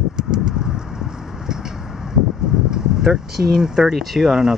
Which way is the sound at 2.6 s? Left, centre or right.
Centre.